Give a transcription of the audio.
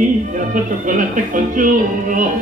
Son chocolate con churro.